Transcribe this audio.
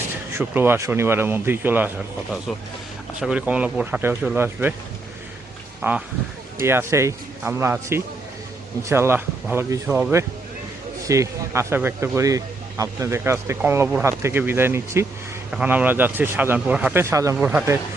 শুক্রবার শনিবারের মধ্যেই চলে আসার কথা। সো আশা করি কমলাপুর হাটেও চলে আসবে। এই আশাই আমরা আছি, ইনশাল্লাহ ভালো কিছু হবে সেই আশা ব্যক্ত করি আপনাদের কাছ থেকে। কমলাপুর হাট থেকে বিদায় নিচ্ছি। এখন আমরা যাচ্ছি শাহজাহানপুর হাটে। শাহজাহানপুর হাটে।